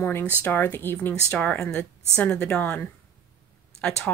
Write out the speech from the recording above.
Morning star, the evening star, and the son of the dawn.